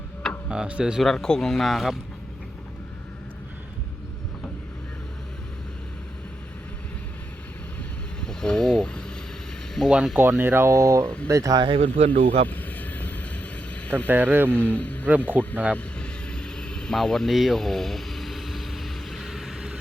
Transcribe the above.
เสียสุรัตน์โคกหนองนาครับ โอ้โห เมื่อวันก่อนนี่เราได้ถ่ายให้เพื่อนๆดูครับ ตั้งแต่เริ่มขุดนะครับ มาวันนี้โอ้โห